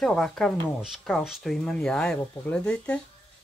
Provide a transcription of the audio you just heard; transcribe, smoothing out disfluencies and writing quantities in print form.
Ovakav nož, kao što imam ja, evo pogledajte.